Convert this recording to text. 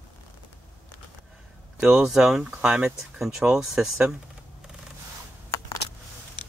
Dual zone climate control system.